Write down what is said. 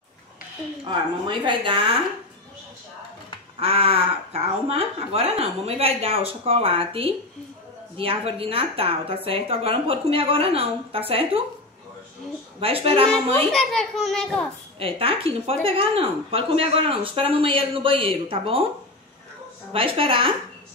Ó, a mamãe vai dar a... Calma, agora não. Mamãe vai dar o chocolate de árvore de Natal, tá certo? Agora não pode comer agora não, tá certo? Vai esperar a mamãe. Por que tá com o negócio? É, tá aqui, não pode pegar não. Pode comer agora não. Espera a mamãe ali no banheiro, tá bom? Vai esperar.